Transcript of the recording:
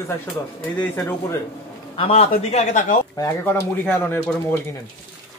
410। এই যে এই সাইডের উপরে আমার হাতের দিকে আগে তাকাও ভাই, আগে কটা মুড়ি খাইলো, এরপরে মোবাইল কিনেন।